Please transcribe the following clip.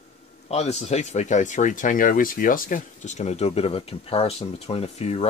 Hi, this is Heath, VK3 Tango Whiskey Oscar. Just going to do a bit of a comparison between a few